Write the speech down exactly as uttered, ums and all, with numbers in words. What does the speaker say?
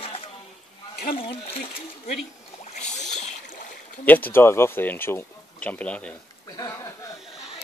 Come on, quick, ready? You have to dive off there and she'll jump in after you.